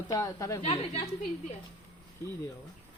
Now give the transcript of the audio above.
তারা যাবে যাচ্ছি ফেস দিয়ে। কি রে বাবা।